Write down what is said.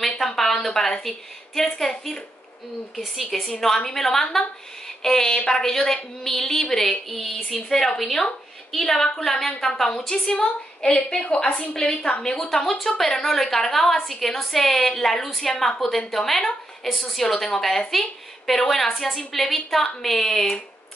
Me están pagando para decir, tienes que decir que sí, que sí. No, a mí me lo mandan para que yo dé mi libre y sincera opinión. Y la báscula me ha encantado muchísimo. El espejo a simple vista me gusta mucho, pero no lo he cargado, así que no sé la luz si es más potente o menos. Eso sí os lo tengo que decir. Pero bueno, así a simple vista me